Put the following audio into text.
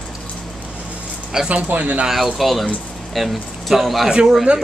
At some point in the night, I will call them and tell them I have a friend here.